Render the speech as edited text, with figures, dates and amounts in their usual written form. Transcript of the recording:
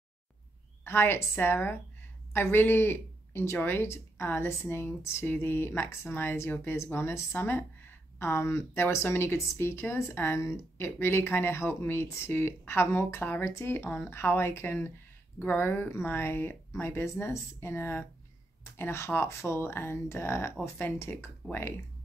Hi, it's Sarah. I really enjoyed listening to the Maximize Your Biz Wellness Summit. There were so many good speakers, and it really kind of helped me to have more clarity on how I can grow my business in a heartful and authentic way.